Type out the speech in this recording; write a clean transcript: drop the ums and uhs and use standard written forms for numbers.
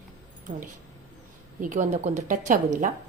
ನೋಡಿ, ಹೀಗೆ ಒಂದಕ್ಕೊಂದು ಟಚ್ ಆಗೋದಿಲ್ಲ.